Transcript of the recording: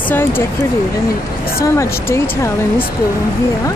So decorative and so much detail in this building here.